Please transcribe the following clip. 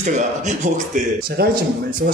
人が多くて。社会人もね、忙